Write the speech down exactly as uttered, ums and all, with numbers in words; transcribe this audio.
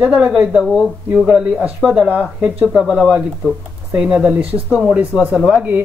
ಗಜದಳಗಳಿದ್ದವು. ಇವುಗಳಲ್ಲಿ ಅಶ್ವದಳ ಹೆಚ್ಚು ಪ್ರಬಲವಾಗಿತ್ತು. ಸೈನ್ಯದಲ್ಲಿ ಶಿಸ್ತು ಮೂಡಿಸುವ ಸಲುವಾಗಿ.